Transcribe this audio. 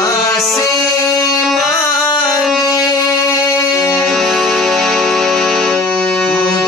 से मांगे।